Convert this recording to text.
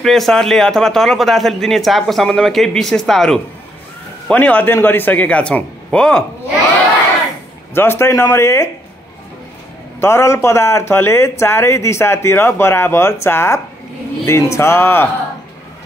प्रेसरले अथवा तरल पदार्थले दिने चापको सम्बन्धमा केही विशेषताहरू पनि अध्ययन गरिसकेका छौँ, हो? जस्तै नम्बर 1, तरल पदार्थले चारै दिशातिर बराबर चाप दिन्छ।